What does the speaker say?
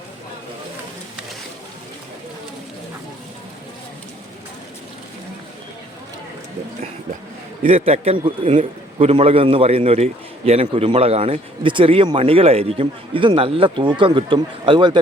ഇത് തെക്കൻ കുരുമുളക് എന്ന് പറയുന്ന ഒരു ഇനം കുരുമുളകാണ്. ഇത് ചെറിയ മണികളായിരിക്കും. ഇത് നല്ല തൂക്കം കിട്ടും. അതുപോലെ തന്നെ.